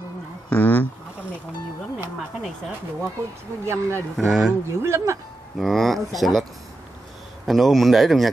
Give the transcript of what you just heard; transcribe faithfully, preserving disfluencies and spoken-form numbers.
Ừ. Ở trong này còn nhiều lắm nè, mà cái này xà lách lụa có, có dâm ra được à. Dữ lắm á. Đó, xà lách. Anh ô mình để trong nhà.